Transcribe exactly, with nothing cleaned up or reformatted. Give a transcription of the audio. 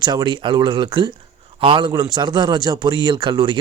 சாவடி அலுவலர்களுக்கு ஆலங்குளம் சர்தார் ராஜா பொறியியல் கல்லூரியில்.